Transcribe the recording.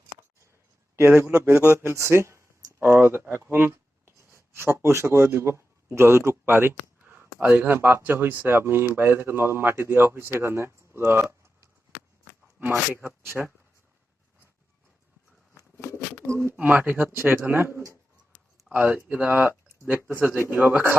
টেরেগুলো বের করে ফেলছি, আর এখন সব পরিষ্কার করে দিব যতটুকু পারি। আর এখানে বাচ্চা হয়েছে, আমি বাইরে থেকে নরম মাটি দেওয়া হয়েছে, এখানে ওরা মাটি খাচ্ছে, মাটি খাচ্ছে এখানে। আর এরা দেখতেছে যে কিভাবে।